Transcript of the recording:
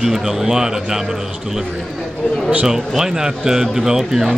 Do a lot of Domino's delivery. So why not develop your own